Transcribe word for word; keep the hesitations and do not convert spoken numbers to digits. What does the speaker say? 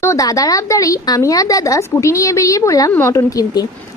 তো দাদার আবদারেই আমি আর দাদা স্কুটি নিয়ে বেরিয়ে পড়লাম মটন কিনতে।